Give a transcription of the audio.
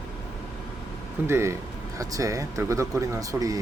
근데 하체 들그덕거리는 소리.